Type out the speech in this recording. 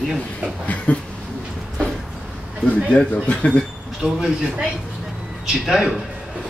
То ли дятел, то ли... Что вы говорите? Читаю?